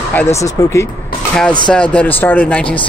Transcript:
Hi, this is Pookie, has said that it started in